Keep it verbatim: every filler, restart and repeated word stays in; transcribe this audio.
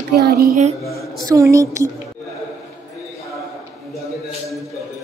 प्यारी है सोने की।